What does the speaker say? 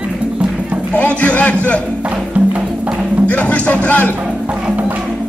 En direct de l'Afrique centrale.